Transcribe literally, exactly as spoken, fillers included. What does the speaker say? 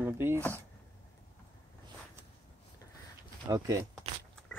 Of these. Okay.